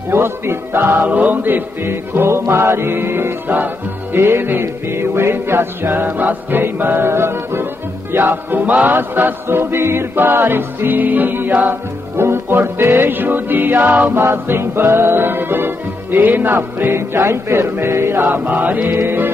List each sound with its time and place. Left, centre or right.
0.1 s music: right